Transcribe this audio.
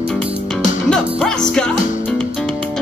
Nebraska.